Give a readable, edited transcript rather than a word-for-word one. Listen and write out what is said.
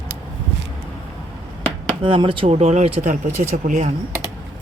ഇത് നമ്മൾ ചൂടുവെള്ളം ഒഴിച്ച് തിളപ്പിച്ച് വെച്ച പുളിയാണ്.